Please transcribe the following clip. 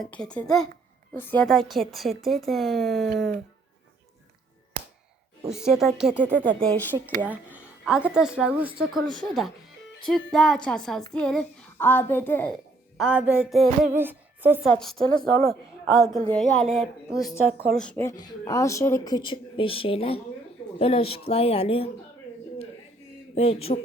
Getirdi. Rusya'dan getirdi de. Rusya'dan getirdi de değişik ya. Arkadaşlar, Rusça konuşuyor da Türk ne açarsanız diyelim ABD'li bir ses açtınız, onu algılıyor. Yani hep Rusça konuşmuyor. Aa, şöyle küçük bir şeyler. Böyle ışıklar yanıyor. Böyle çok.